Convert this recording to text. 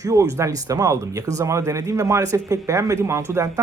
O yüzden listeme aldım. Yakın zamanda denediğim ve maalesef pek beğenmediğim Unto the End'den.